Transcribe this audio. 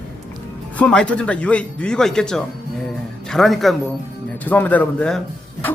후원 많이 터지면 다 이유가 있겠죠. 예, 잘하니까 뭐. 예, 죄송합니다, 여러분들.